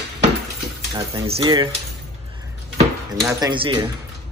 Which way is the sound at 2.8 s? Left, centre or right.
Centre.